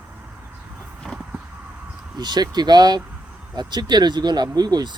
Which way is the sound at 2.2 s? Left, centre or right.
Right.